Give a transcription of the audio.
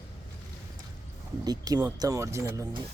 Dicky మొత్తం original ఉంది.